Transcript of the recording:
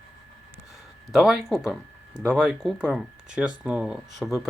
Давай купим. Давай купим. Чесно, щоб ви.